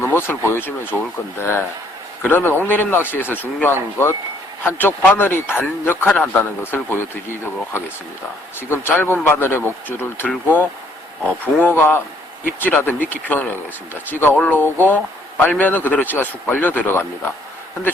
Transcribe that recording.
모습을 보여주면 좋을 건데, 그러면 옥내림 낚시에서 중요한 것, 한쪽 바늘이 단 역할을 한다는 것을 보여드리도록 하겠습니다. 지금 짧은 바늘의 목줄을 들고 붕어가 입질하던 미끼 표현을 하겠습니다. 찌가 올라오고 빨면은 그대로 찌가 쑥 빨려 들어갑니다. 근데